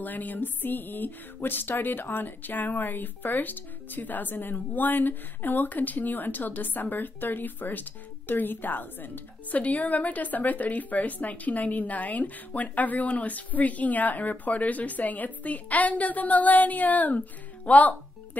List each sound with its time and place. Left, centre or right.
0.0 s a woman's voice: left